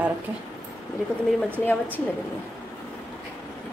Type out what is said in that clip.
रखे। मेरे को तो मेरी मछलियाँ अब अच्छी लग रही हैं।